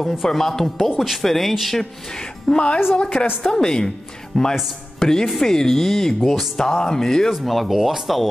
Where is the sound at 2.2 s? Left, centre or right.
Left.